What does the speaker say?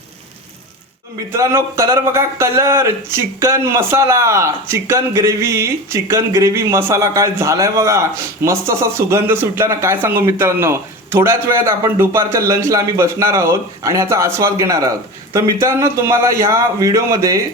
मित्रांनो, कलर बघा, colour. Chicken masala, chicken gravy, chicken gravy मसाला काय झालाय बघा. मस्त असा सुगंध सुटला ना, काय सांगू मित्रांनो. थोड्याच वेळात आपण दुपारच्या लंचला आम्ही बसणार आहोत आणि ह्याचा आस्वाद घेणार आहोत. तर मित्रांनो, तुम्हाला ह्या व्हिडिओमध्ये.